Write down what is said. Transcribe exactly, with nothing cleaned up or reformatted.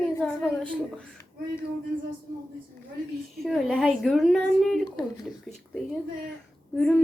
Arkadaşlar? Böyle bir organizasyon olduğu için, böyle bir iş Şöyle her görünenleri komple küçük. Ve Görün.